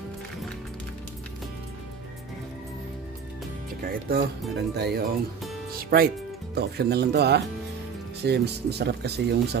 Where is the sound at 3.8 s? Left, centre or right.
Right.